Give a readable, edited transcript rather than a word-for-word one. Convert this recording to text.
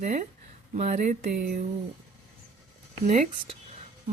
ಮರೆತೇವು. Next.